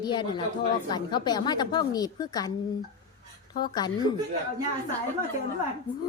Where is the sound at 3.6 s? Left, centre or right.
Centre.